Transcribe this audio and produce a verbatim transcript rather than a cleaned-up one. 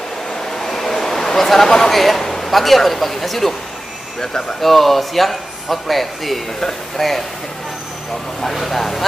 Buat sarapan oke ya. Pagi apa nih pagi? Nasi uduk. Biasa, Pak. Oh, siang hot plate. Nih, keren. Mantap.